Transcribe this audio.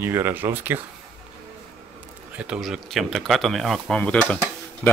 Невиражовских. Это уже кем-то катанный. А, по-моему, вот это. Да,